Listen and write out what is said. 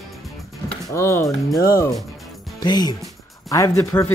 Oh no. Babe, I have the perfect